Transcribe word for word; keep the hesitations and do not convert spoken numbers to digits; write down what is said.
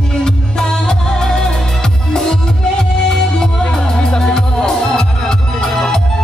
Cinta.